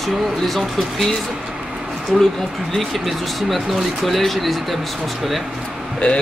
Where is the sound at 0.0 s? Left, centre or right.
Centre.